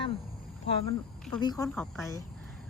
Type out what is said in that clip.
เพราะมันบ่มีคนเข้าไป